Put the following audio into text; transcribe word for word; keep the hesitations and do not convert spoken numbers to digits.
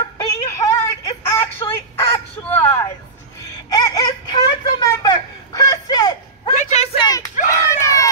Be heard is actually actualized. It is Council Member Christian Richardson Jordan!